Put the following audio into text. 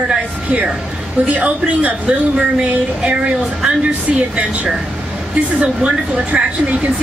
Paradise Pier with the opening of Little Mermaid, Ariel's Undersea Adventure. This is a wonderful attraction that you can see.